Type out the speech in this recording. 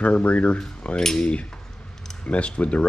Carburetor, I messed with the